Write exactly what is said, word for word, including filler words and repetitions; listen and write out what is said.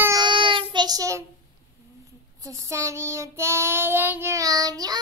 Fishing. It's a sunny day and you're on your